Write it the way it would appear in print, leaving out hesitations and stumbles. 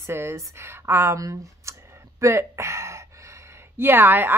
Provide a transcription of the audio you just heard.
But yeah,